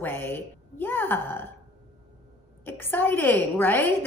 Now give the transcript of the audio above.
Way. Yeah. Exciting, right?